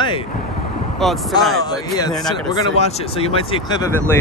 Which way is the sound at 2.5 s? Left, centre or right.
Centre.